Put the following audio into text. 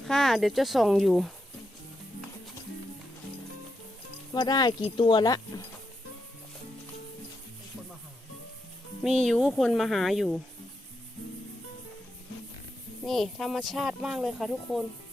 ค่ะ เดี๋ยวจะส่องอยู่ ว่าได้กี่ตัวละ มีอยู่คนมาหาอยู่ นี่ธรรมชาติมากเลยค่ะทุกคน